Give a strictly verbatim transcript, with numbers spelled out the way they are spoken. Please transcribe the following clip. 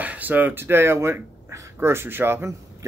So today I went grocery shopping.